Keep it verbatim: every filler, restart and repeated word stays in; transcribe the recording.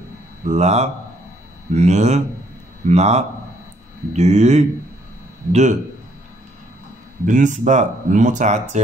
La, ne, na, du, de. بالنسبة للمتعثر.